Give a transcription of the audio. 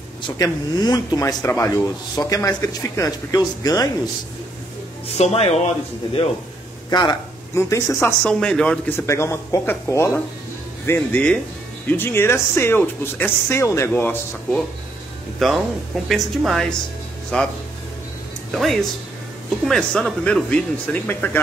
Só que é muito mais trabalhoso, só que é mais gratificante, porque os ganhos são maiores, entendeu? Cara, não tem sensação melhor do que você pegar uma Coca-Cola, vender e o dinheiro é seu, tipo, é seu o negócio, sacou? Então, compensa demais, sabe? Então é isso. Tô começando o primeiro vídeo, não sei nem como é que tá gravando.